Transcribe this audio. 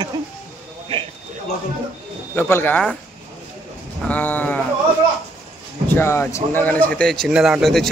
లోపలికా? చిన్న గణేష్ అయితే చిన్న దాంట్లో అయితే.